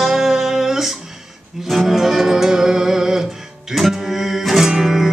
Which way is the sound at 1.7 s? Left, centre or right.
Centre.